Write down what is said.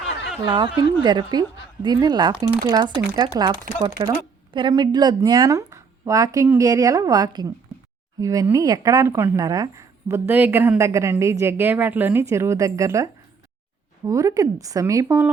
Laughing therapy, దీన్ని laughing class, ఇంకా claps కొట్టడం, పిరమిడ్లో ధ్యానం, వాకింగ్ ఏరియాలో వాకింగ్. ఇవన్నీ ఎక్కడ అనుకుంటున్నారా? బుద్ధ విగ్రహం దగ్గరండి, జగ్గయ్యపేటలోని చెరువు దగ్గర, ఊరికి సమీపంలో.